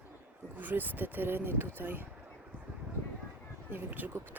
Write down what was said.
Górzyste tereny tutaj. Nie wiem, czego ptak.